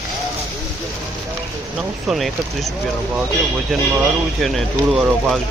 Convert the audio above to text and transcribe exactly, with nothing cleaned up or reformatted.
નવસો ને એકત્રીસ રૂપિયાનો ભાવ છે. વજનમાં હળવું છે અને ધૂળવાળો ભાગ.